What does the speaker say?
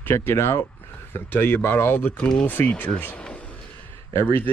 Check it out. I'll tell you about all the cool features. Everything.